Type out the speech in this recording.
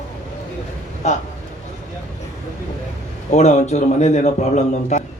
ಹಾಂ, ಹೋಗೋಣ, ಒಂಚೂರು ಮನೇಲಿ ಏನೋ ಪ್ರಾಬ್ಲಮ್ ನಮ್ಮ.